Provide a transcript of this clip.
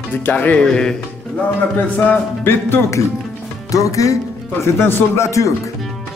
Du carré. Là, on appelle ça Bit Turki. Turki, c'est un soldat turc.